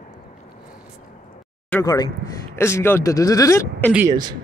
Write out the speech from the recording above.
Recording. This can go and is.